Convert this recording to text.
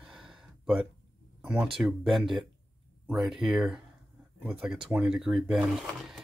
But I want to bend it right here with like a 20-degree bend.